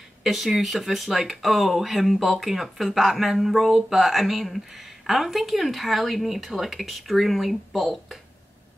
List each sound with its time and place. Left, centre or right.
0.2 s speech: centre